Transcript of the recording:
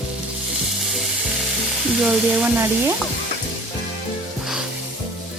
জল দিয়ে একবার নাড়িয়ে।